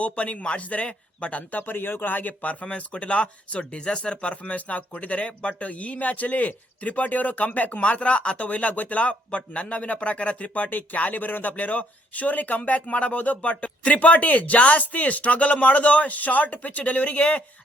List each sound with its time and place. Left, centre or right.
0.0 s speech: left
1.5 s speech: left
2.6 s speech: left
7.8 s speech: left
8.4 s speech: left
12.9 s speech: left